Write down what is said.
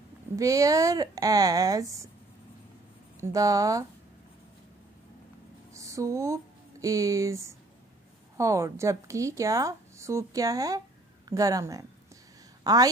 Whereas the soup is hot, जबकि क्या soup क्या है, गरम है। आई।